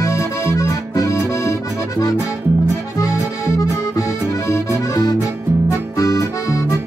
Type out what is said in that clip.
(no speech)